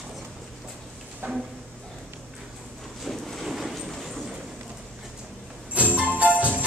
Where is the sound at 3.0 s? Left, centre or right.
Centre.